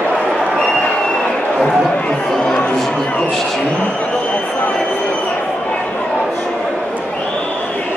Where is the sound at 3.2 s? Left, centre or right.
Centre.